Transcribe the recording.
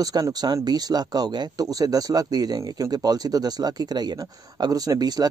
उसका नुकसान 20 लाख का हो गया है तो उसे 10 लाख दिए जाएंगे, क्योंकि पॉलिसी तो 10 लाख की कराई है ना। अगर उसने 20 लाख।